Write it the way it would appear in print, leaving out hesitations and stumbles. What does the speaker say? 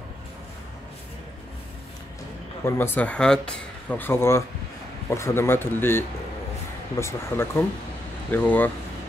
والمساحات الخضراء والخدمات اللي بشرحها لكم، اللي هو.